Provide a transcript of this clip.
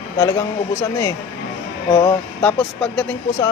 Talagang ubusan na eh. Oo. Tapos pagdating po sa